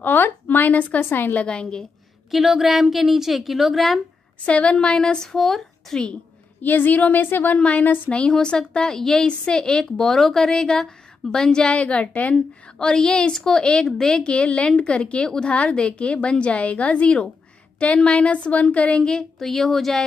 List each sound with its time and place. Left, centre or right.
0.0 s a woman's voice: left
1.3 s a woman's voice: left
2.3 s a woman's voice: centre
4.5 s speech: left; by 6.0 s centre
6.6 s a woman's voice: left
7.5 s a woman's voice: left
8.3 s speech: centre
11.7 s a woman's voice: left
12.4 s a woman's voice: centre
19.0 s a woman's voice: centre